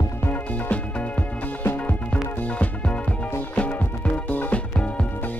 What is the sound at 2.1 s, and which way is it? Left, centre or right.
Music, left.